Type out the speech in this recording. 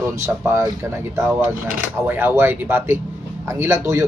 Sa pag kanang gitawag nga away-away, debate. Ang ilang tuyo.